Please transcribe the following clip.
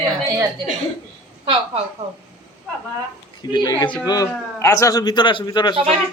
খাও খাও খাও। খিদে লেগে গেছে গো। আসো আসো, ভিতরে আসো, ভিতরে আসো।